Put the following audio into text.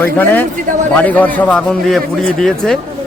ওইখানে বাড়িঘর সব আগুন দিয়ে পুড়িয়ে দিয়েছে।